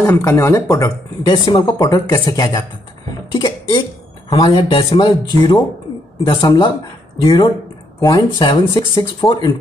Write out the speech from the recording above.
हम करने वाले प्रोडक्ट, डेसिमल का प्रोडक्ट कैसे किया जाता था, ठीक है। एक हमारे यहाँ डेसिमल 0.07664।